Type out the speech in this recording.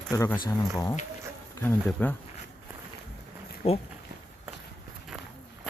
여러 가지 하는 거 이렇게 하면 되고요. 어?